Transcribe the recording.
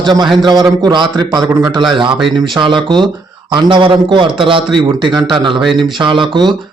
రాజమహేంద్రవరంకు రాత్రి 11 గంటల 50 నిమిషాలకు, అన్నవరంకు అర్ధరాత్రి 1 గంట 40 నిమిషాలకు,